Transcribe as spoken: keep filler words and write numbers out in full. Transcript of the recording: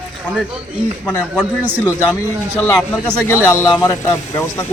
অনেক ই মানে কনফিডেন্স ছিল যে আমি ইনশাল্লাহ আপনার কাছে গেলে আল্লাহ আমার একটা ব্যবস্থা।